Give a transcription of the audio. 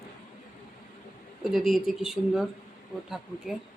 পুজো দিয়েছি কি সুন্দর ও ঠাকুরকে।